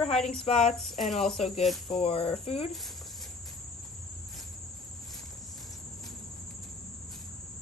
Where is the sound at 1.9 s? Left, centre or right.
Centre.